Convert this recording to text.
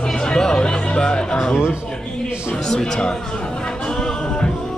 Both, but Both? Sweet Talk.